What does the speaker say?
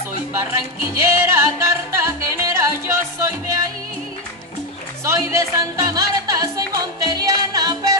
Soy barranquillera, cartagenera, yo soy de ahí. Soy de Santa Marta, soy monteriana, pero